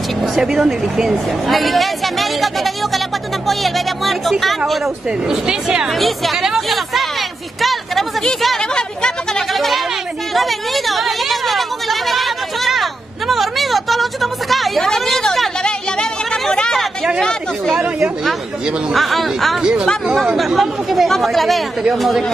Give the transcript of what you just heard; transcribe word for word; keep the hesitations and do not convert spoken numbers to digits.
O sea, ha habido negligencia. Negligencia médica, que te digo que le han puesto una ampolla y el bebé ha muerto. ¿Qué exigen ahora ustedes? Justicia. Justicia. Queremos que lo saquen, fiscal. Queremos el fiscal. Queremos el fiscal porque la que no ha venido. No ha venido. Yo ya con el bebé no hemos dormido, toda la noche estamos acá. Y no ha venido. La bebé, la bebé ya está morada. Ya le notificaron ya. Ah, ah, ah. Vamos, vamos, vamos, vamos que la vea.